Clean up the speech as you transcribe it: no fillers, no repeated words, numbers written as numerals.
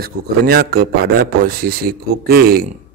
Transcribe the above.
Cookernya kepada posisi cooking.